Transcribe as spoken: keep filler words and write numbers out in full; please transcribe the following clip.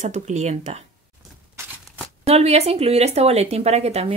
A tu clienta. No olvides incluir este boletín para que también